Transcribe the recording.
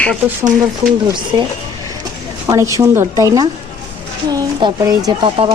কত সুন্দর ফুল ধরছে, অনেক সুন্দর, তাই না? তারপরে এই যে পাতা।